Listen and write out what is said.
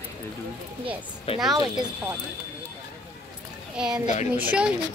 Yes, now it is hot. And let me show you.